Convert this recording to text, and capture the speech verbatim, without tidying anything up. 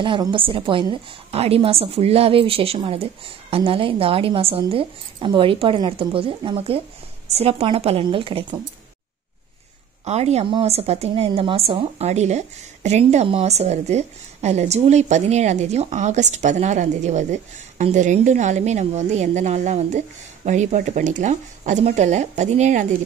இதெல்லாம் ரொம்ப சிறப்பு வாய்ந்தது. ஆடி மாதம் ஃபுல்லாகவே விசேஷமானது. அதனால் இந்த ஆடி மாதம் வந்து நம்ம வழிபாடு நடத்தும் போது நமக்கு சிறப்பான பலன்கள் கிடைக்கும். ஆடி அமாவாசை பார்த்திங்கன்னா இந்த மாதம் ஆடியில் ரெண்டு அமாவாசை வருது. அதில் ஜூலை பதினேழாம் தேதியும் ஆகஸ்ட் பதினாறாம் தேதியும் வருது. அந்த ரெண்டு நாளுமே நம்ம வந்து எந்த நாள்லாம் வந்து வழிபாட்டு பண்ணிக்கலாம். அது மட்டும் இல்லை, பதினேழாம் தேதி.